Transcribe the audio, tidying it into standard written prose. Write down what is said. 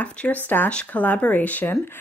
Craft Your Stash collaboration.